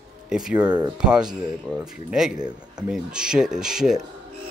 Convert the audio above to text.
If you're positive or if you're negative. I mean, shit is shit.